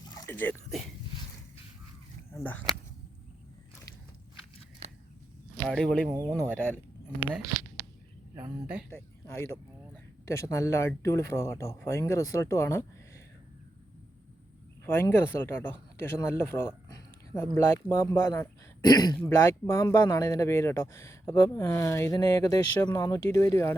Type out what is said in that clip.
കണ്ടാ, അടിപൊളി 3 വരാൽ. 1, 2, ആയുധം 3. അത്യാവശ്യം നല്ല അടിപൊളി ഫ്രോഗ് കേട്ടോ. ഭയങ്കര റിസൾട്ടുമാണ്, ഭയങ്കര റിസൾട്ടാട്ടോ. അത്യാവശ്യം നല്ല ഫ്രോഗാണ്. ബ്ലാക്ക് മാമ്പ എന്നാണ്, ബ്ലാക്ക് മാമ്പ എന്നാണ് ഇതിന്റെ പേര് കേട്ടോ. അപ്പം ഇതിന് ഏകദേശം 420 രൂപയാണ്.